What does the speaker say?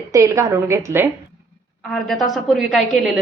तेल घालून घेतलंय. अर्ध्या तासापूर्वी काय केलेलं?